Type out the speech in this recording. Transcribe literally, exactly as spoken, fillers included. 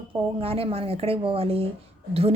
పోగానే మనం ఎక్కడికి పోవాలి? ధుని.